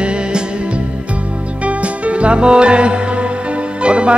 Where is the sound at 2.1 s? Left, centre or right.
Right.